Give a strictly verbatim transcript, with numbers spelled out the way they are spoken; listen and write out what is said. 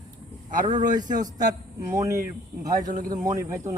আরও রয়েছে ওস্তাদ মনির ভাইয়ের জন্য, কিন্তু মনির ভাই তো।